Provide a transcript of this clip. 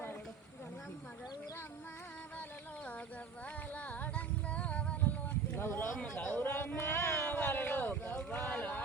గంగమ్మ గౌరమ్మ వలలో గవ్వాలాడంగా వలలో. గౌరమ్మ గౌరమ్మ వలలో గవ్వాల.